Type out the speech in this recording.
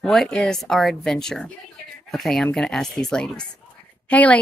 What is our adventure? Okay, I'm going to ask these ladies. Hey, ladies.